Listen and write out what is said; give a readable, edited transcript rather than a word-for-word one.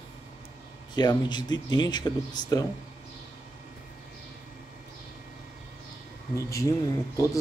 Que é a medida idêntica do pistão. Medindo em todas